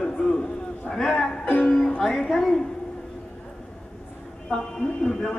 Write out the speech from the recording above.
సరే అలాగే కానీ నువ్వేమో.